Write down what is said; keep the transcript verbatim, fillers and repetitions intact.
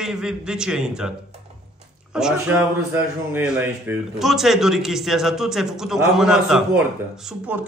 De ce ai intrat? Așa, Așa a vrut să ajungă el aici pe YouTube. Toți ai dorit chestia asta, toți ai făcut-o cu mâna ta. Suportă. Suportă.